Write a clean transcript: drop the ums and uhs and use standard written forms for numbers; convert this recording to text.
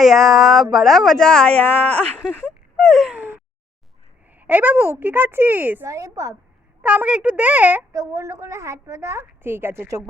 আয়া, বড়া মজা আয়া। এই বাবু, কি খাচ্ছিস? ললিপপ। তা আমাকে একটু দে। তো বন্ধ করে হাত পাতা। ঠিক আছে, চোখ।